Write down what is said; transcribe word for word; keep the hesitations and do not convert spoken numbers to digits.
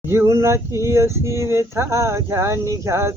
जीवनाची अशी व्यथा ध्यानी घ्या.